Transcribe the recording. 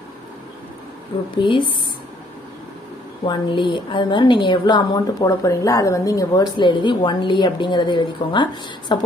Rupees only. அது மாதிரி நீங்கள் எவ்வளோ அமௌண்ட்டு போட போகிறீங்களோ அதை வந்து இங்கே வேர்ட்ஸில் எழுதி ஒன்லி அப்படிங்கிறத எழுதிக்கோங்க. சப்போஸ்.